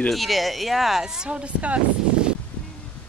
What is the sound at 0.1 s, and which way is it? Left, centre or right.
Speech, centre.